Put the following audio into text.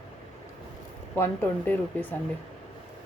120 rupees అండి.